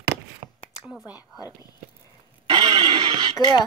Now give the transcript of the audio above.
I'm a rap. Hold up. Girl.